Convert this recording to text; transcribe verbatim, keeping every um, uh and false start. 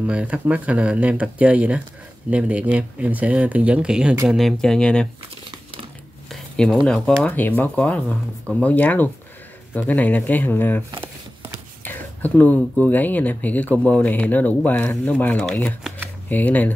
Mà thắc mắc hay là anh em tập chơi gì đó, anh em điện em, em sẽ tư vấn kỹ hơn cho anh em chơi nha anh em. Thì mẫu nào có thì em báo có, còn báo giá luôn. Rồi cái này là cái thằng hất nuôi cua gáy nha anh em. Thì cái combo này thì nó đủ ba, nó ba loại nha. Thì cái này.